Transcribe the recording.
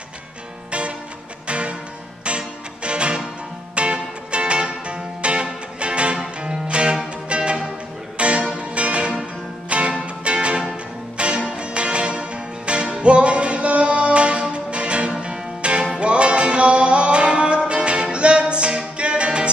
One love, one heart, let's get.